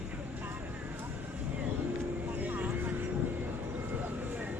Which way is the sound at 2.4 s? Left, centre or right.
Right.